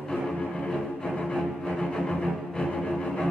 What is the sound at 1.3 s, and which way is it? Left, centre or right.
Music, centre.